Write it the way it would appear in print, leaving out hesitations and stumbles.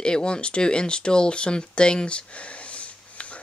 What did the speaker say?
It wants to install some things.